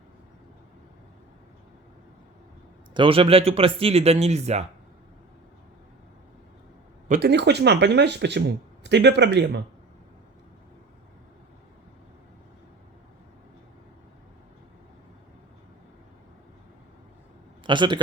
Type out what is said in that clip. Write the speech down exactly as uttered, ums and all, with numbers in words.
Да уже, блядь, упростили, да нельзя. Вот ты не хочешь, мам, понимаешь почему? В тебе проблема. А что ты?